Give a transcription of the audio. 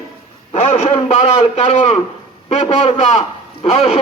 ধর্ষণ বাড়ার কারণ বেপর্দা ধর্ষণ।